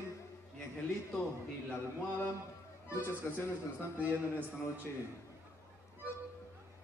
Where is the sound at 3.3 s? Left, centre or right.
Left.